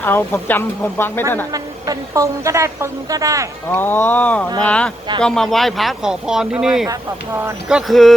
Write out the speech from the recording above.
เอาผมจำผมฟังไม่ถนัด มันเป็นปรุงก็ได้ปึงก็ได้ อ๋อนะ จ้ะ ก็มาไหว้พระขอพรที่นี่ ไหว้พระขอพร ก็คือ